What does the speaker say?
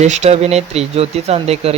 ज्येष्ठ अभिनेत्री ज्योती चांदेकर.